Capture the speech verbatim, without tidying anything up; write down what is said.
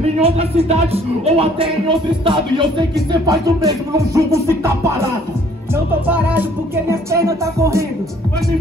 Em outra cidade ou até em outro estado. E eu sei que cê faz o mesmo, não julgo se tá parado. Não tô parado porque minhas pernas tá correndo. Mas me